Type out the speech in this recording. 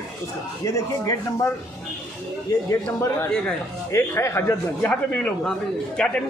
उसको। ये देखिए गेट नंबर, ये गेट नंबर 1 है, 1 है हजरतगंज। यहाँ पे भी लोग क्या टाइम?